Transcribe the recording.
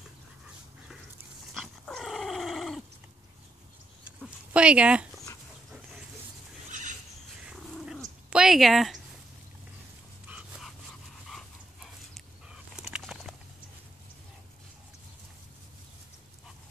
Fuega. Fuega.